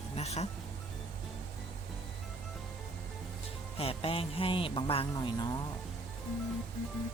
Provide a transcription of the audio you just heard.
นะคะ แผ่แป้งให้บางๆหน่อยเนาะ